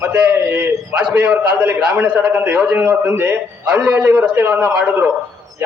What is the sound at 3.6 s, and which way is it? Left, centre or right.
A man's voice, centre.